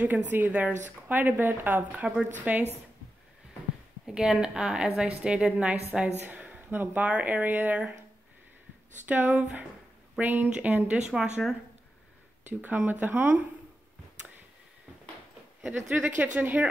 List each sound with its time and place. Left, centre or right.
0.0 s a woman's voice: right
4.0 s a woman's voice: centre; by 7.8 s right
9.0 s speech: right
11.1 s a woman's voice: centre
12.4 s speech: right
15.6 s a woman's voice: centre
16.2 s speech: right